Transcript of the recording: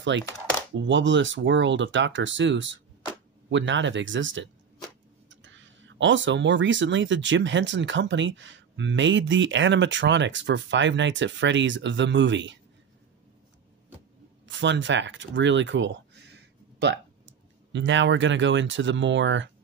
Like Wubbulous World of Dr. Seuss would not have existed. Also, more recently, the Jim Henson Company made the animatronics for Five Nights at Freddy's the movie. Fun fact, really cool. But now we're going to go into the more